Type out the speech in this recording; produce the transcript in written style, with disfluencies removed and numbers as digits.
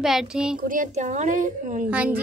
बैठे। कुड़ियाँ तैयार हैं? हाँ जी।